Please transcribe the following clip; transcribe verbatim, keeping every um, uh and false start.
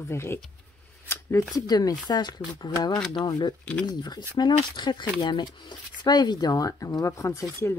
Vous verrez le type de message que vous pouvez avoir dans le livre. Il se mélange très très bien, mais c'est pas évident, hein. On va prendre celle-ci, elle.